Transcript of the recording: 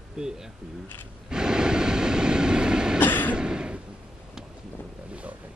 Det er.